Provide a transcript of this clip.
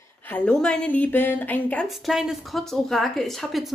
Hallo meine Lieben, ein ganz kleines Kurzorakel. Ich habe jetzt